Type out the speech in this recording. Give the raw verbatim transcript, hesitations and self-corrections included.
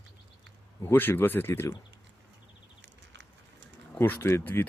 Горщик двадцять літрів. Коштує дві.